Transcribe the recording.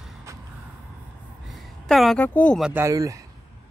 Täällä on aika kuuma täällä ylhäällä.